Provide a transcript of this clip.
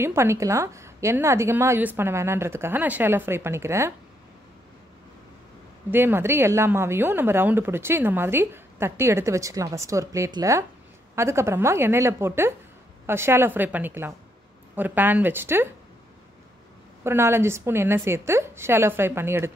பண்ணிக்கலாம். எண்ணெய் அதிகமாக யூஸ் பண்ண வேணான்றதுக்காக நான் ஷாலோ ஃப்ரை பண்ணிக்கிறேன். இதே மாதிரி எல்லா மாவையும் நம்ம ரவுண்டு பிடிச்சி இந்த மாதிரி தட்டி எடுத்து வச்சுக்கலாம் ஃபஸ்ட்டு ஒரு பிளேட்டில். அதுக்கப்புறமா எண்ணெயில் போட்டு ஷாலோ ஃப்ரை பண்ணிக்கலாம். ஒரு பேன் வச்சுட்டு ஒரு 4-5 ஸ்பூன் எண்ணெய் சேர்த்து ஷாலோ ஃப்ரை பண்ணி எடுத்து.